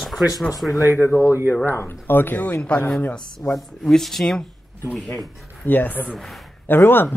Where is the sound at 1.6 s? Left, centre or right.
Left.